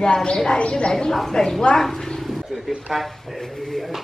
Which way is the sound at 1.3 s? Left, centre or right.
Centre.